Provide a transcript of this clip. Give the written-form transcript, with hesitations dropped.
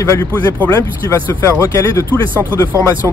Il va lui poser problème puisqu'il va se faire recaler de tous les centres de formation.